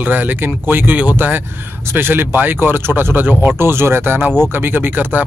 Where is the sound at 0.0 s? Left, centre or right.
Right.